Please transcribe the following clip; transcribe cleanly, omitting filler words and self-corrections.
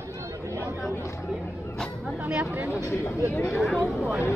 Ali à frente.